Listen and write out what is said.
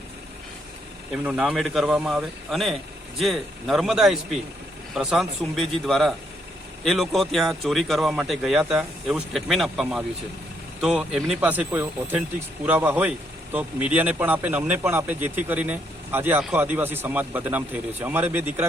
એમનું નામ એડ કરવામાં આવે અને જે નર્મદા એસપી પ્રશાંત સુંબેજી દ્વારા એ લોકો ત્યાં ચોરી કરવા માટે ગયા હતા એવું સ્ટેટમેન્ટ આપવામાં આવ્યું છે, તો એમની પાસે કોઈ ઓથેન્ટિક પુરાવા હોય તો મીડિયાને પણ આપે ને અમને પણ આપે, જેથી કરીને આજે આખો આદિવાસી સમાજ બદનામ થઈ રહ્યો છે. અમારે બે દીકરા.